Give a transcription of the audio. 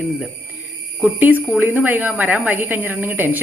കുട്ടി സ്കൂളിൽ നിന്ന് വരാൻ വൈകി കഴിഞ്ഞിട്ടുണ്ടെങ്കിൽ ടെൻഷൻ.